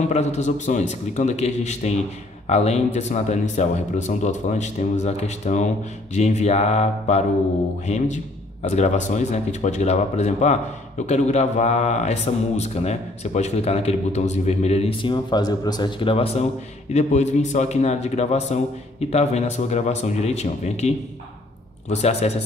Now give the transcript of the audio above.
Vamos para as outras opções. Clicando aqui a gente tem, além de adicionar a tela inicial, a reprodução do alto-falante, temos a questão de enviar para o Handy as gravações, né, que a gente pode gravar, por exemplo, eu quero gravar essa música, né? Você pode clicar naquele botãozinho vermelho ali em cima, fazer o processo de gravação e depois vir só aqui na área de gravação e tá vendo a sua gravação direitinho. Vem aqui, você acessa.